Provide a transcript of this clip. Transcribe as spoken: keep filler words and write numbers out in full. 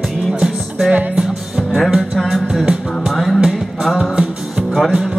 Need to stay. Never time to my mind made up. Caught in the